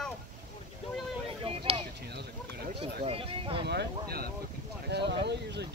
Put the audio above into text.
That was like 15. That was like 30 seconds. Oh, mine? Yeah, that fucking Yeah, I only usually.